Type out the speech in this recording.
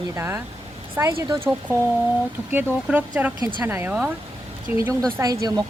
사이즈도 좋고 두께도 그럭저럭 괜찮아요. 지금 이 정도 사이즈.